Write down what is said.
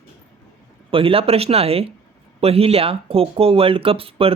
पहिला प्रश्न आहे, पहिल्या खो खो वर्ल्ड कप स्पर्धेत.